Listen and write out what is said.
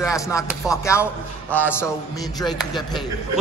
Ass knocked the fuck out, so me and Drake can get paid.